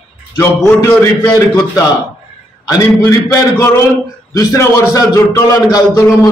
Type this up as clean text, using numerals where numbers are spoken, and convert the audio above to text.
ज्यो बोट्यो रिपेर करता आनी रिपेर करून दुसऱ्या वर्सा जोडटलो आनी घालतलो.